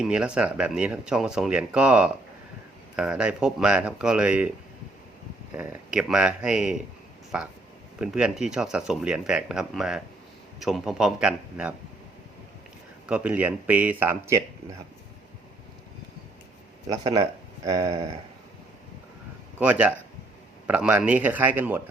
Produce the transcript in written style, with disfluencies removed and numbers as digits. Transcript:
มีลักษณะแบบนี้นะครับช่องสองเหรียญก็ได้พบมาครับก็เลย เก็บมาให้ฝากเพื่อนๆที่ชอบสะสมเหรียญแฝกนะครับ มา ชมพร้อมๆกันนะครับ ก็เป็นเหรียญปี37นะครับ ลักษณะ ก็จะ ประมาณนี้คล้ายๆกันหมด